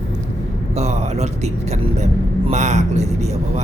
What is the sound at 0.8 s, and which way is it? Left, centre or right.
Speech, right.